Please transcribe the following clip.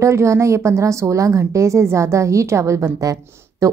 Total जो है ना ये 15-16 घंटे से ज़्यादा ही ट्रैवल बनता है। तो।